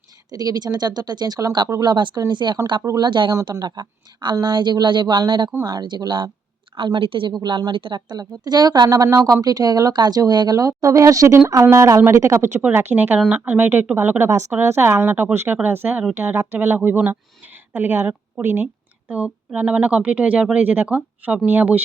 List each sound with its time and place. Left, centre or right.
0.3 s a woman's voice: right
1.8 s a woman's voice: right
2.8 s speech: right
3.1 s speech: right
3.5 s a woman's voice: right
6.7 s a woman's voice: right
7.4 s a woman's voice: right; by 21.8 s centre